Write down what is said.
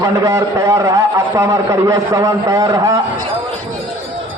बंडगर तयार रहा. आप्पा मारकर यश चव्हाण तयार रहा.